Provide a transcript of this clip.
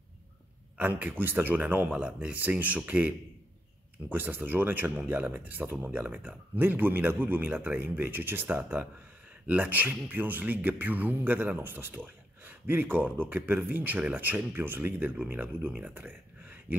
Anche qui stagione anomala, nel senso che in questa stagione c'è il mondiale a metà, è stato il mondiale a metà. Nel 2002-2003 invece c'è stata la Champions League più lunga della nostra storia. Vi ricordo che per vincere la Champions League del 2002-2003 il